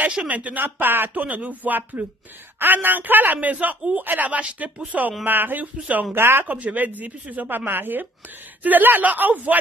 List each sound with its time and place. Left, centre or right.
0.1 s speech: right
0.7 s speech: right
5.2 s speech: right
5.8 s speech: right
6.1 s speech: right
6.4 s speech: right